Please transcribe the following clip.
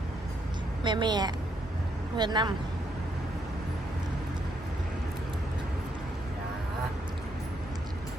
แม่แม่ๆเพื่อนนำ อย่า